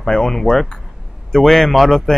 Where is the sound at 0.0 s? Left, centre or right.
Centre.